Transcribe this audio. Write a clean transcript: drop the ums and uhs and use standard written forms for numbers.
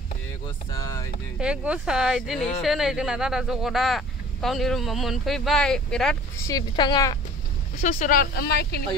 हे गसाइ, हे गसाइ, दिनैसो नै जोंना दादा जगतआ गावनि रुमाव मोनफैबाय, बिराद खुसि बिथाङा। ससुराल माइखिनि।